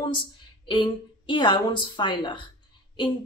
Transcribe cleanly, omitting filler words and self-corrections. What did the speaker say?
Ons en U hou ons veilig. En